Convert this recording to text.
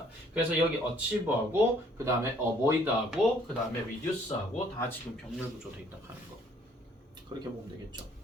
그래서 여기 achieve하고 그 다음에 avoid하고 그 다음에 reduce하고 다 지금 병렬 구조돼 있다 하는 거. 그렇게 보면 되겠죠.